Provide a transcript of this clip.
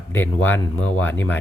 เด่นวันเมื่อวานนี้มา